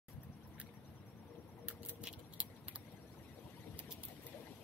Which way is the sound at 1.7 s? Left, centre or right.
Right.